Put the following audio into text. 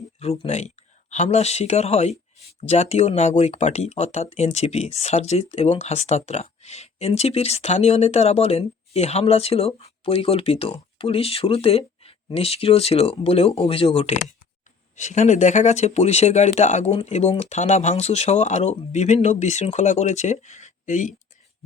রূপ নেয়। হামলার শিকার হয় জাতীয় নাগরিক পার্টি অর্থাৎ এনসিপি, সারজিস এবং হাসনাতরা। এনসিপির স্থানীয় নেতারা বলেন, এ হামলা ছিল পরিকল্পিত। পুলিশ শুরুতে নিষ্ক্রিয় ছিল বলেও অভিযোগ ওঠে। সেখানে দেখা গেছে পুলিশের গাড়িতে আগুন এবং থানা ভাঙচুর সহ আরও বিভিন্ন বিশৃঙ্খলা করেছে এই।